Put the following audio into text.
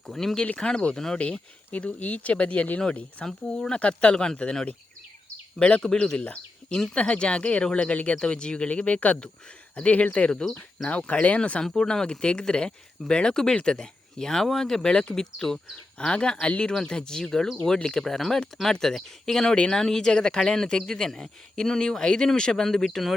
ನಿಮಗೆ ಇಲ್ಲಿ ಕಾಣ್ಬೋದು ನೋಡಿ, ಇದು ಈಚೆ ಬದಿಯಲ್ಲಿ ನೋಡಿ ಸಂಪೂರ್ಣ ಕತ್ತಲು ಕಾಣ್ತದೆ ನೋಡಿ, ಬೆಳಕು ಬೀಳುವುದಿಲ್ಲ. ಇಂತಹ ಜಾಗ ಎರೆಹುಳಗಳಿಗೆ ಅಥವಾ ಜೀವಿಗಳಿಗೆ ಬೇಕಾದ್ದು. ಅದೇ ಹೇಳ್ತಾ ಇರೋದು, ನಾವು ಕಳೆಯನ್ನು ಸಂಪೂರ್ಣವಾಗಿ ತೆಗೆದ್ರೆ ಬೆಳಕು ಬೀಳ್ತದೆ. ಯಾವಾಗ ಬೆಳಕು ಬಿತ್ತು ಆಗ ಅಲ್ಲಿರುವಂತಹ ಜೀವಿಗಳು ಓಡಲಿಕ್ಕೆ ಪ್ರಾರಂಭ ಮಾಡ್ತದೆ. ಈಗ ನೋಡಿ, ನಾನು ಈ ಜಾಗದ ಕಳೆಯನ್ನು ತೆಗೆದಿದ್ದೇನೆ. ಇನ್ನು ನೀವು 5 ನಿಮಿಷ ಬಂದು ಬಿಟ್ಟು ನೋಡಿ.